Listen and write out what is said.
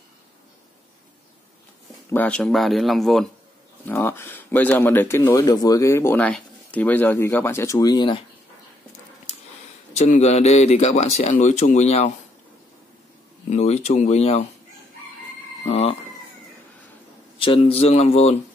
3.3 đến 5V. Đó. Bây giờ mà để kết nối được với cái bộ này thì bây giờ thì các bạn sẽ chú ý như này. Chân GND thì các bạn sẽ nối chung với nhau. Nối chung với nhau. Đó. Chân dương 5V.